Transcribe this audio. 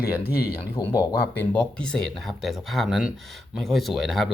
เหรียญที่อย่างที่ผมบอกว่าเป็นบล็อกพิเศษนะครับ แต่สภาพนั้นไม่ค่อยสวยนะครับ